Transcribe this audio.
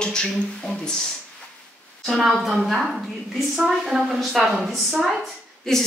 To trim on this. So now I've done that, this side, and I'm going to start on this side. This